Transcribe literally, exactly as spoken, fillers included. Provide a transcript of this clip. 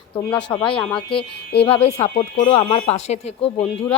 তোমরা সবাই আমাকে এভাবেই সাপোর্ট করো, আমার পাশে থেকো বন্ধুরা।